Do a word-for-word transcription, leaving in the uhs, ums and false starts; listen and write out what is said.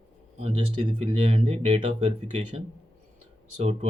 Just ఇది fill చేయండి. Date of verification. So.